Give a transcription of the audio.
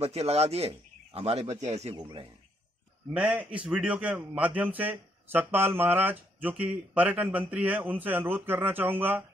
बच्चे लगा दिए, हमारे बच्चे ऐसे घूम रहे हैं। मैं इस वीडियो के माध्यम से सतपाल महाराज जो कि पर्यटन मंत्री है उनसे अनुरोध करना चाहूंगा।